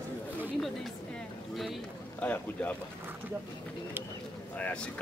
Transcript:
Odindo Daisy. Haya, kuja hapa. Haya, shika.